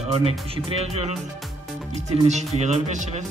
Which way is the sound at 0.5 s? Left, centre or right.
Right.